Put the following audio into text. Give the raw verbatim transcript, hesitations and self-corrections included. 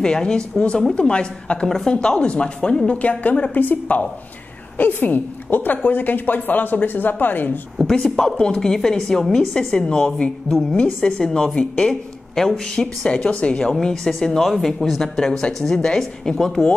Ver, a gente usa muito mais a câmera frontal do smartphone do que a câmera principal. Enfim, outra coisa que a gente pode falar sobre esses aparelhos. O principal ponto que diferencia o Mi C C nove do Mi C C nove E é o chipset, ou seja, o Mi C C nove vem com o Snapdragon setecentos e dez, enquanto o